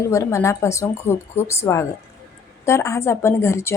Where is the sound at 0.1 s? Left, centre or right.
Centre.